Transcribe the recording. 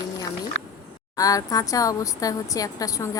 আমি। আর কাঁচা অবস্থায় হচ্ছে একটার সঙ্গে।